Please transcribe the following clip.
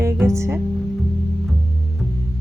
গেছে।